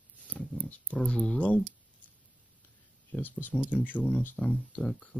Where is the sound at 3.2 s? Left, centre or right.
Left.